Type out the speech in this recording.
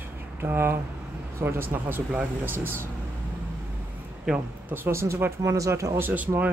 Da soll das nachher so bleiben, wie das ist. Ja, das war's dann soweit von meiner Seite aus erstmal.